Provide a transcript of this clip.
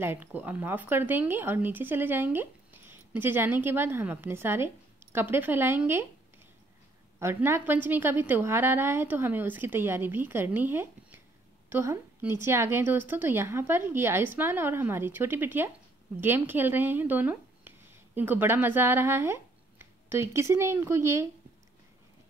Light को हम of कर देंगे और नीचे चले जाएंगे। नीचे जाने के बाद हम अपने सारे कपड़े फैलाएंगे और नाग पंचमी का भी त्यौहार आ रहा है तो हमें उसकी तैयारी भी करनी है। तो हम नीचे आ गए दोस्तों। तो यहाँ पर ये आयुष्मान और हमारी छोटी बिटिया गेम खेल रहे हैं दोनों, इनको बड़ा मज़ा आ रहा है। तो किसी ने इनको ये